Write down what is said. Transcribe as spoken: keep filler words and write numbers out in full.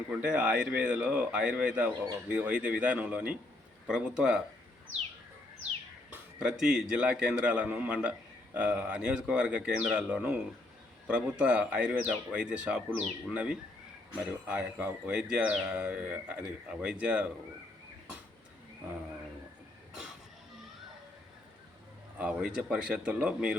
అనుకుంటే ఆయుర్వేదలో ఆయుర్వేద వైద్య విధానంలోని ప్రభుత్వ ప్రతి జిల్లా కేంద్రాలను, మండ నియోజకవర్గ కేంద్రాల్లోనూ ప్రభుత్వ ఆయుర్వేద వైద్య షాపులు ఉన్నవి. మరియు ఆ యొక్క వైద్య అది ఆ వైద్య ఆ వైద్య పరిషత్తుల్లో మీరు.